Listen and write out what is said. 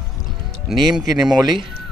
नीम की निमोली।